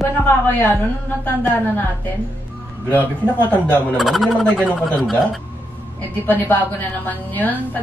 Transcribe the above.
Ba nakakaya no? Nung natanda na natin? Grabe, pinakatanda mo naman. Hindi naman tayo ganun katanda. Eh di panibago na naman yun.